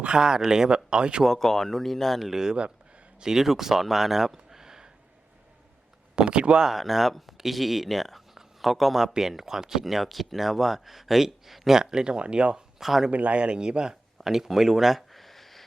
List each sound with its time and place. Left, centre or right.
0.2 s speech: centre
1.2 s speech: centre
2.3 s speech: centre
6.1 s speech: right
6.7 s speech: centre
9.8 s speech: centre; by 12.6 s right
12.8 s speech: centre
13.1 s speech: right
14.2 s a sound: centre